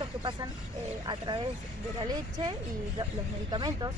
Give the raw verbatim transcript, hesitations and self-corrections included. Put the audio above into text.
Que pasan eh, a través de la leche y los medicamentos.